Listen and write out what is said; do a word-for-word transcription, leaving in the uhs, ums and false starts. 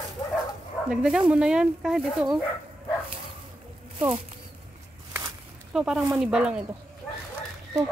Dagdagan mo na yan. Kahit ito, oh. Ito. Ito, parang maniba lang ito. Ito.